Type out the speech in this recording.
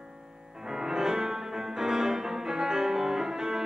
(no speech)